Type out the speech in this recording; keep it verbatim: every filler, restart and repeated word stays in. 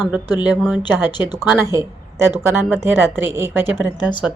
अमृततुल्य म्हणून चहाचे दुकान आहे. त्या दुकानांमध्ये रात्री एक वाजेपर्यंत स्वतः.